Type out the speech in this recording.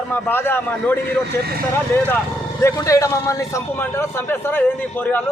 మా బాధ, మా లోడింగ్ ఈరోజు చేపిస్తారా లేదా, లేకుంటే ఇక్కడ మమ్మల్ని చంపమంటారా, చంపేస్తారా ఏంది పోరిగాళ్ళు?